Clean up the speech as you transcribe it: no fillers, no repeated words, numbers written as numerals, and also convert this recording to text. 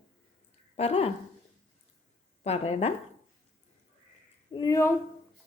പറ, പറയടാ. അയ്യോ.